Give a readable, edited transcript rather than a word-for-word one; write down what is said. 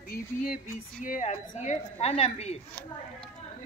BBA, BCA, MCA and MBA.